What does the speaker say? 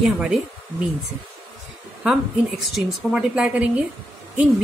ये हमारे मीन्स हैं। हम इन एक्सट्रीम्स को मल्टीप्लाई करेंगे, इन।